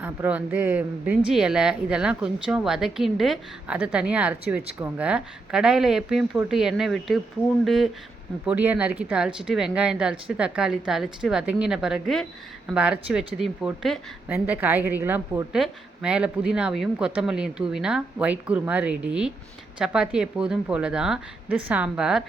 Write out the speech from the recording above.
அப்புறம் வந்து பிரிஞ்சி இலை, இதெல்லாம் கொஞ்சம் வதக்கிண்டு அதை தனியாக அரைச்சி வச்சுக்கோங்க. கடாயில் எப்பயும் போட்டு எண்ணெய் விட்டு பூண்டு பொடியாக நறுக்கி தாளிச்சிட்டு, வெங்காயம் தாளிச்சிட்டு, தக்காளி தாளிச்சிட்டு, வதங்கின பிறகு நம்ம அரைச்சி வச்சதையும் போட்டு வெந்த காய்கறிகள்லாம் போட்டு மேலே புதினாவையும் கொத்தமல்லியும் தூவினா ஒயிட் குருமா ரெடி. சப்பாத்தி எப்போதும் போல தான். இது சாம்பார்.